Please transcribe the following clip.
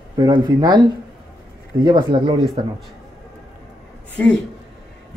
Pero al final te llevas la gloria esta noche. Sí.